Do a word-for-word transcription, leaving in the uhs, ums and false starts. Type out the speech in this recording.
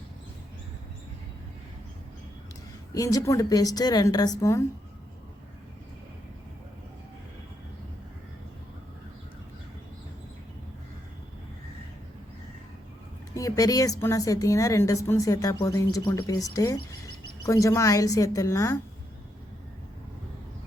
இஞ்சி பூண்டு பேஸ்ட்டு ரெண்டரை ஸ்பூன். நீங்கள் பெரிய ஸ்பூனாக சேர்த்திங்கன்னா ரெண்டு ஸ்பூன் சேர்த்தா போதும் இஞ்சி பூண்டு பேஸ்ட்டு. கொஞ்சமாக ஆயில் சேர்த்துடலாம்.